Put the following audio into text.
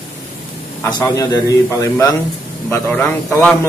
Asalnya dari Palembang, 4 orang telah.